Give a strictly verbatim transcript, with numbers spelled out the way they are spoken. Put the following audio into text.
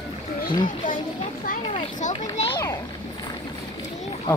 We are going to get fireworks over there. See?